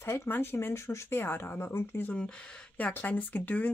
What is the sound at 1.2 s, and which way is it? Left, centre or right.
Speech, left.